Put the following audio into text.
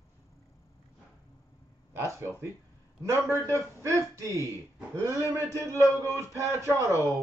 That's filthy. Number to 50, limited logos patch auto,